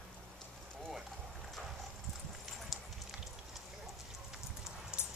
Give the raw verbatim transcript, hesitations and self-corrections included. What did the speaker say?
Boy.